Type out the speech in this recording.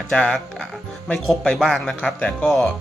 จะ ไม่ครบไปบ้างนะครับ แต่ก็